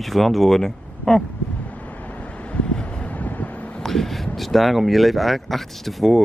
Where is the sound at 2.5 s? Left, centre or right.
Left.